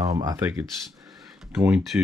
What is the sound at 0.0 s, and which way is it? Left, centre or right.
Speech, centre.